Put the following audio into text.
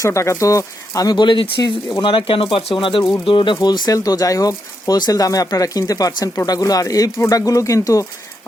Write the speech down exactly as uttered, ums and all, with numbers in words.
টাকা। তো আমি বলে দিচ্ছি ওনারা কেন পাচ্ছে, ওনাদের উর্দু রোডে হোলসেল। তো যাই হোক, হোলসেল দামে আপনারা কিনতে পারছেন প্রোডাক্টগুলো। আর এই প্রোডাক্টগুলো কিন্তু।